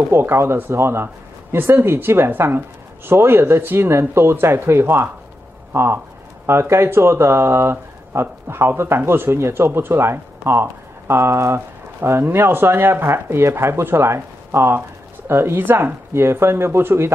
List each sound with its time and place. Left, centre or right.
0.1 s speech: right